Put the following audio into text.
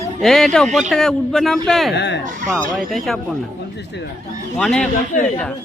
এটা উপর থেকে উঠবে নামবে? বাবা, এটাই চাপবো না, অনেক উঁচু এটা।